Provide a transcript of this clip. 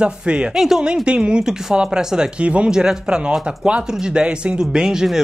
Feia. Então nem tem muito o que falar pra essa daqui, vamos direto pra nota 4 de 10, sendo bem generoso.